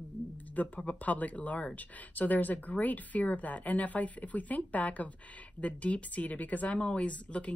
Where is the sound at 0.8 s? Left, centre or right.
Left.